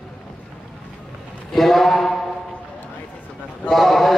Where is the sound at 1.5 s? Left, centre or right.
Centre.